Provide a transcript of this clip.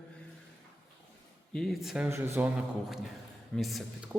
І це вже зона кухні. Місце під кухню.